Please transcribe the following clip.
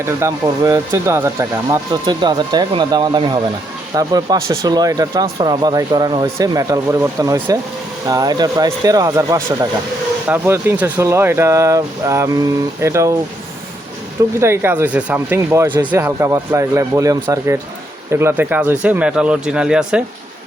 এটার দাম পড়বে 14,000 টাকা, মাত্র 14,000 টাকা, কোনো দামাদামি হবে না। তারপরে 516, এটা ট্রান্সফরমার বাধাই করানো হয়েছে, মেটাল পরিবর্তন হয়েছে, এটার প্রাইস 13,500 টাকা। তারপরে 316, এটাও টুকিটাকি কাজ হয়েছে, সামথিং বয়স হয়েছে হালকা পাতলা, এগুলা ভলিউম সার্কিট এগুলাতে কাজ হয়েছে, মেটাল অরিজিনালি আছে।